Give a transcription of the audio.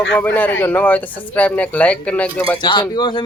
બન્યા રહેજો. નવા હોય તો સબસ્ક્રાઇબ ને એક લાઈક કરી નાખજો. બાકી છે ને.